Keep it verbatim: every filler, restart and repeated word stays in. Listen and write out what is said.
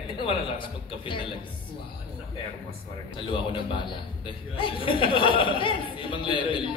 Wala lang. Magkape talaga. Wow. Thermos. Salo ako ng bala. Ibang level.